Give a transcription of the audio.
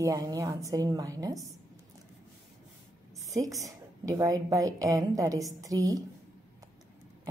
Any answer in minus. 6 divided by n, that is 3.